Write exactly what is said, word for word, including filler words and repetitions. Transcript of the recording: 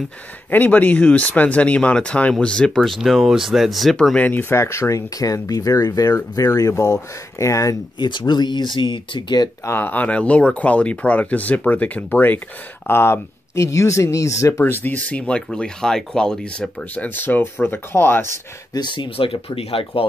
Anybody who spends any amount of time with zippers knows that zipper manufacturing can be very, very variable, and it's really easy to get uh, on a lower quality product a zipper that can break. Um, in using these zippers, these seem like really high quality zippers, and so for the cost, this seems like a pretty high quality.